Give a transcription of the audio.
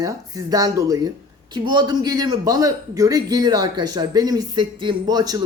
Sizden dolayı. Ki bu adım gelir mi? Bana göre gelir arkadaşlar. Benim hissettiğim bu açılım.